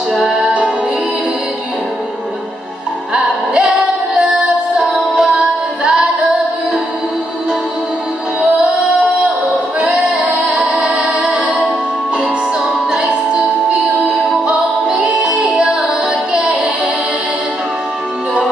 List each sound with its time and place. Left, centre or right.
0.1 s music: centre
3.1 s music: centre
8.4 s music: right
10.8 s music: centre
12.9 s music: centre
14.5 s music: right
16.3 s child singing: centre